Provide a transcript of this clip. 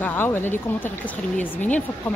وعلى les commentaires اللي كتخليو ليا زوينين. فبقاو.